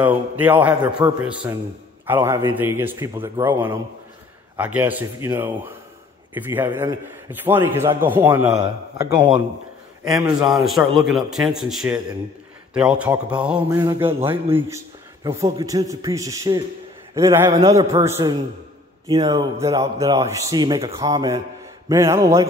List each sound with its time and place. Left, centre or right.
0.0 s a man's voice: centre
10.5 s a man's voice: centre